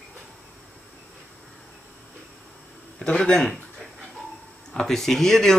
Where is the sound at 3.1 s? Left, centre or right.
Left.